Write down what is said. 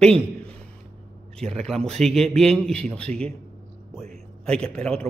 Si el reclamo sigue, bien, y si no sigue, pues hay que esperar otro.